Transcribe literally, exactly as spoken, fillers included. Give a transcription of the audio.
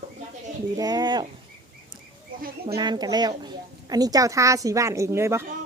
ดีแล้ว บ่นานกันแล้ว อันนี้เจ้าท่าสีบ้านเองเลยบ่?